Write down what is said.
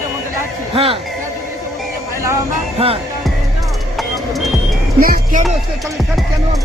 হ্যাঁ হ্যাঁ, না কেন তাহলে স্যার কেন?